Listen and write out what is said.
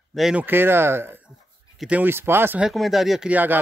né, e não queira que tem um espaço, recomendaria criar galinha.